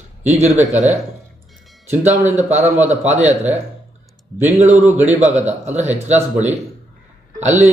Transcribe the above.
ಹೀಗಿರ್ಬೇಕಾದ್ರೆ ಚಿಂತಾಮಣಿಯಿಂದ ಪ್ರಾರಂಭವಾದ ಪಾದಯಾತ್ರೆ ಬೆಂಗಳೂರು ಗಡಿಭಾಗದ, ಅಂದರೆ ಹೆಚ್ ಕ್ರಾಸ್ ಬಳಿ ಅಲ್ಲಿ.